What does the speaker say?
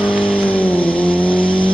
(no speech)